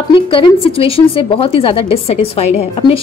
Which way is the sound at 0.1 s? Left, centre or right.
Centre.